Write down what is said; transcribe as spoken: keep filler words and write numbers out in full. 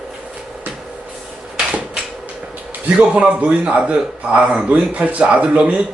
비겁혼합 노인 아들, 아, 노인 팔자 아들놈이.